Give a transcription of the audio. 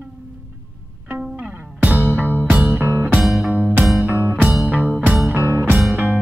(no speech)